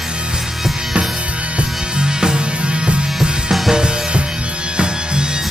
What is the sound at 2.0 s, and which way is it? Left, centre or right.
Music, right.